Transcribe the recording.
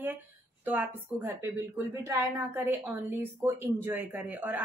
तो आप इसको घर पे बिल्कुल भी ट्राई ना करें, ओनली इसको इंजॉय करें। और।